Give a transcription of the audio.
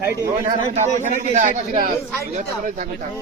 থাক।